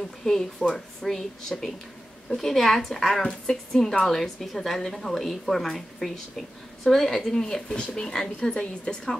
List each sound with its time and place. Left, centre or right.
0.2 s a woman's voice: centre
7.6 s speech: left